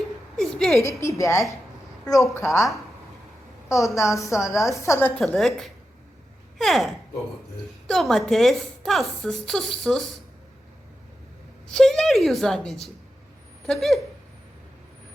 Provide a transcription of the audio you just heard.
Biz böyle biber, roka, ondan sonra salatalık, he, Domates. Domates, tatsız, tuzsuz şeyler yiyoruz anneciğim. Tabii.